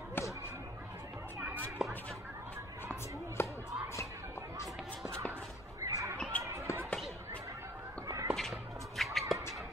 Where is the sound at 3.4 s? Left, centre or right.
Left.